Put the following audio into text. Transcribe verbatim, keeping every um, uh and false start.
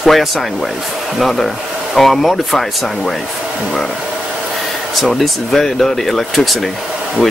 Square sine wave, not a or a modified sine wave inverter. So this is very dirty electricity.